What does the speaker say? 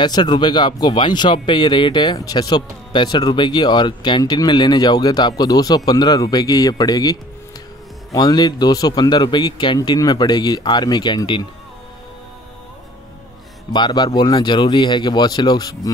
65 रुपये का आपको वाइन शॉप पे ये रेट है 665 रुपये की, और कैंटीन में लेने जाओगे तो आपको 215 रुपये की ये पड़ेगी। ओनली 215 रुपये की कैंटीन में पड़ेगी, आर्मी कैंटीन। बार बार बोलना ज़रूरी है कि बहुत से लोग